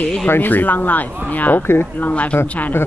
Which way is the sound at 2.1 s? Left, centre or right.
Left.